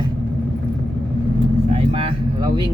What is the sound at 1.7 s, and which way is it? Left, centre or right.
Vehicle, right.